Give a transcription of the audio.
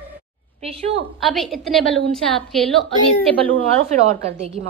प्रीशु अभी इतने बलून से आप खेल लो, अभी इतने बलून मारो फिर और कर देगी।